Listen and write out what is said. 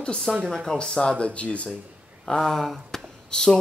Muito sangue na calçada, dizem. Ah, sou.